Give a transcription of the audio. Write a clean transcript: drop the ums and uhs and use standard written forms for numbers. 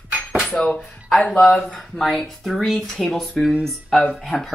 So I love my 3 tablespoons of hemp heart.